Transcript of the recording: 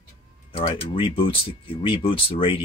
All right, it reboots the radio.